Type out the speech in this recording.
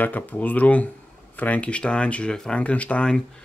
Jaka púzdru, Frankenstein, čiže Frankenstein.